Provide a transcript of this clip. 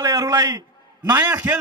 नयाँ खेल।